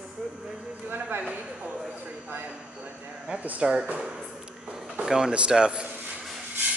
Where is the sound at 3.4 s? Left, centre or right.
Right.